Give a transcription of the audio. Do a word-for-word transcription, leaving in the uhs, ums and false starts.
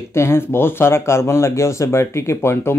देखते हैं बहुत सारा कार्बन लग गया उसे बैटरी के पॉइंटों।